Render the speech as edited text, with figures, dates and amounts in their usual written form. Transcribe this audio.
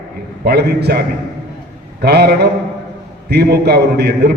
பழனிசாமி. காரணம் திமுகவினுடைய.